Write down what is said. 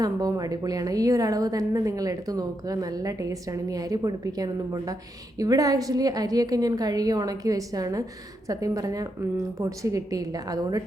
സംഭവം അടിപൊളിയാണ്. ഈ ഒരളവ് തന്നെ നിങ്ങൾ എടുത്ത് നോക്കുക, നല്ല ടേസ്റ്റാണ്. ഇനി അരി പൊടിപ്പിക്കാനൊന്നും പോണ്ട. ഇവിടെ ആക്ച്വലി അരിയൊക്കെ ഞാൻ കഴുകി ഉണക്കി വെച്ചാണ്, സത്യം പറഞ്ഞാൽ പൊടിച്ച് കിട്ടിയില്ല. അതുകൊണ്ട്.